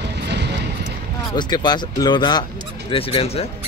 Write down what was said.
उसके पास लोधा रेसिडेंस है।